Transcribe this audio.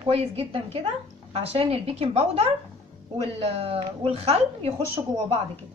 كويس جدا كده عشان ال baking powder والخل يخشوا جوه بعض كده.